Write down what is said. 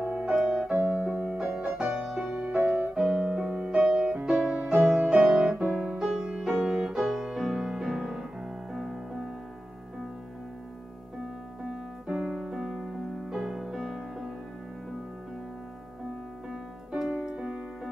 (no speech)